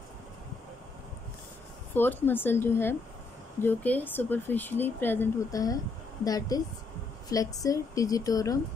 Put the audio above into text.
Fourth muscle जो है, जो कि सुपरफिशियली प्रेजेंट होता है, that is flexor digitorum.